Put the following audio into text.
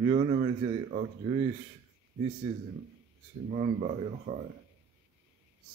Unity of Jewish Mysticism, Shimon Bar Yochai.